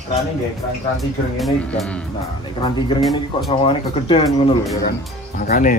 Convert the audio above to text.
Kerane nggih keran-keran tiger ngene iki kan. Nah, nek keran tiger ngene iki kok sawangane kegedean ngono lho ya kan. Makane.